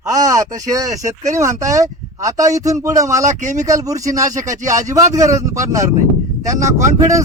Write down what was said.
हा, तर शेतकरी म्हणताय, आता इथून पुढे मला केमिकल बुरशीनाशकाची अजिबात गरज पडणार नाही. त्यांना कॉन्फिडन्स.